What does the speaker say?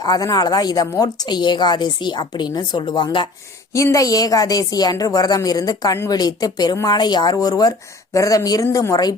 அதனாலதான் இதை மோட்ச ஏகாதசி அப்படின்னு சொல்லுவாங்க. இந்த ஏகாதசி அன்று விரதம் இருந்து கண் விழித்து பெருமாளை யார் ஒருவர் விரதம் இருந்து முறை